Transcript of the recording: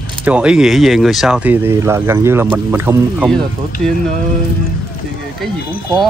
Chứ còn ý nghĩa về người sau thì là gần như là mình không là tổ tiên thì cái gì cũng có.